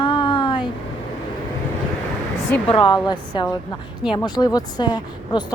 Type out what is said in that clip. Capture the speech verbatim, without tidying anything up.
Ай, зібралася одна. Ні, можливо, це просто.